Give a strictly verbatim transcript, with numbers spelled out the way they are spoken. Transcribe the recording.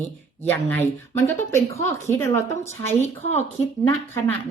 ยังไง มันก็ต้องเป็นข้อคิดเราต้องใช้ข้อคิดณขณะ